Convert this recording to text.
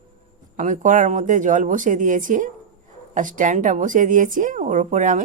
আমি কড়ার মধ্যে জল বসিয়ে দিয়েছি আর স্ট্যান্ডটা বসিয়ে দিয়েছি। ওর ওপরে আমি